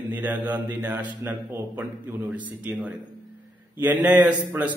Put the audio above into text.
Indira Gandhi national open university എന്ന് പറയുന്നത്. NIS plus.